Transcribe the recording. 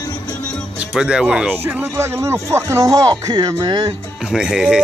Spread that wing open. Shit look like a little fucking hawk here, man.